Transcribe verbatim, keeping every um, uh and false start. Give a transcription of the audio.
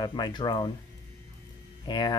My drone, and.